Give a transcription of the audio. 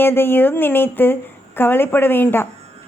எதையும் நினைத்து கவலைப்பட வேண்டாம்.